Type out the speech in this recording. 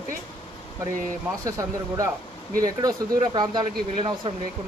మరి మాస్టర్స్ అందరూ కూడా మీరు ఎక్కడో సుదూర ప్రాంతాలకి వెళ్ళనవసరం లేకుండా.